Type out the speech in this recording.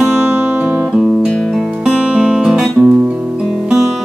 (no speech)